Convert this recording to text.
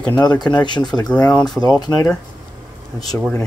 Another connection for the ground for the alternator. And so we're going to